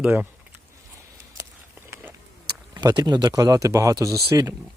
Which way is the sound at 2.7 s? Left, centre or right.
Right.